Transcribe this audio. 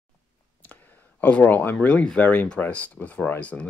Overall, I'm really very impressed with Verizon.